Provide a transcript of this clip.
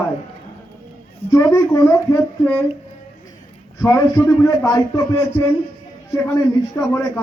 যদি কোনো ক্ষেত্রে সরস্বতী পুজোর দায়িত্ব পেয়েছেন, সেখানে নিষ্ঠা ভরে।